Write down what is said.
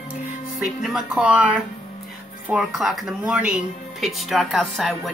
Sleeping in my car, 4 o'clock in the morning, pitch dark outside.